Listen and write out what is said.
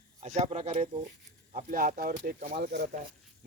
अशा प्रकारे तो आपल्या हातावर ते कमाल करत आहे.